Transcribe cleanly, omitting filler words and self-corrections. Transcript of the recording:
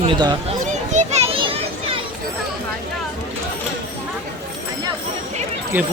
입니다. 이게.